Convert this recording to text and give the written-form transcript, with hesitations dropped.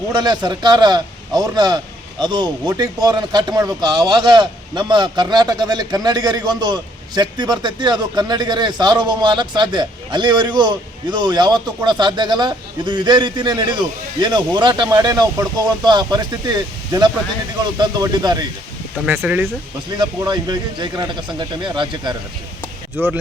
ಕೂಡಲೇ ಸರ್ಕಾರ ಅವ್ರನ್ನ ಅದು ವೋಟಿಂಗ್ ಪವರನ್ನು ಕಟ್ ಮಾಡಬೇಕು. ಆವಾಗ ನಮ್ಮ ಕರ್ನಾಟಕದಲ್ಲಿ ಕನ್ನಡಿಗರಿಗೊಂದು ಶಕ್ತಿ ಬರ್ತೈತಿ. ಅದು ಕನ್ನಡಿಗರೇ ಸಾರ್ವಭೌಮ ಆಗ್ಲಕ್ಕೆ ಸಾಧ್ಯ. ಅಲ್ಲಿವರೆಗೂ ಇದು ಯಾವತ್ತೂ ಕೂಡ ಸಾಧ್ಯ ಆಗಲ್ಲ. ಇದು ಇದೇ ರೀತಿನೇ ನಡೆದು ಏನೋ ಹೋರಾಟ ಮಾಡೇ ನಾವು ಪಡ್ಕೋವಂಥ ಪರಿಸ್ಥಿತಿ ಜನಪ್ರತಿನಿಧಿಗಳು ತಂದು ಒಡ್ಡಿದ್ದಾರೆ ಈಗ. ತಮ್ಮ ಹೆಸರು ಹೇಳಿ ಸರ್. ಬಸಲಿಂಗಪ್ಪ ಗೌಡ ಇಂಗಳಿಗೆ, ಜೈ ಕರ್ನಾಟಕ ಸಂಘಟನೆಯ ರಾಜ್ಯ ಕಾರ್ಯದರ್ಶಿ. ಜೋರ್ಲಿ.